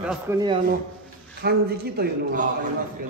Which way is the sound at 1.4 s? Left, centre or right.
Right.